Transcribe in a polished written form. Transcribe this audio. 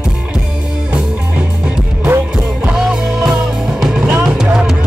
Oklahoma, not